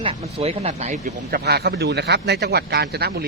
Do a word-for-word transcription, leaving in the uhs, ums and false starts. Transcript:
น่ะมันสวยขนาดไหนเดี๋ยวผมจะพาเข้าไปดูนะครับในจังหวัดกาญจนบุรี